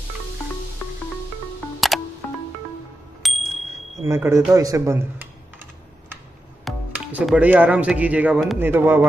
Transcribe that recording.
मैं कर देता हूँ इसे बंद। इसे बड़े ही आराम से कीजिएगा बंद, नहीं तो वह।